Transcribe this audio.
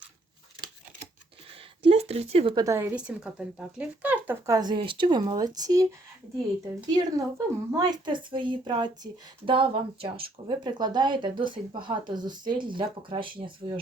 Для стрільців випадає вісімка пентаклів. Карта вказує, що ви молодці, дієте вірно, ви майстер своїй праці, да, вам тяжко. Ви прикладаєте досить багато зусиль для покращення свого.